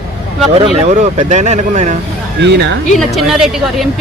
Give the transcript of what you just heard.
ఎవరు పెద్ద అయినా వెనుకున్నాయన? ఈయన చిన్నారెడ్డి గారు, ఎంపీ.